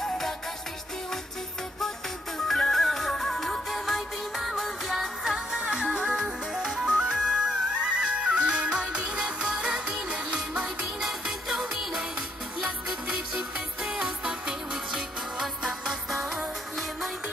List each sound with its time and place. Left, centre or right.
2.3 s music: centre
10.8 s music: centre
13.1 s music: centre